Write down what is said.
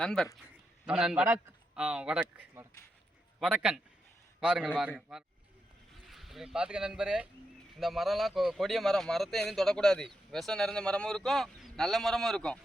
நண்பர், நம்ம நண்பர். வடக்கன். வாருங்கள் வாருங்கள். இப்படி பார்த்துக்க நண்பரே, இந்த மரம்லாம் கொடிய மரம். மரத்தை எதுவும் தொடக்கூடாது. விஷம் நிறைந்த மரமும் இருக்கும், நல்ல மரமும் இருக்கும்.